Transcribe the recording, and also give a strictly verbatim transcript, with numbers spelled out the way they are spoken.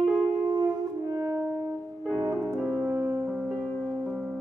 (no speech)